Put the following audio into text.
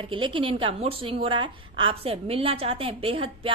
की, लेकिन इनका मूड स्विंग हो रहा है, आपसे मिलना चाहते हैं, बेहद प्यार।